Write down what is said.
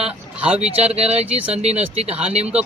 हा विचार करायची संधी नसती की हा नेमकं.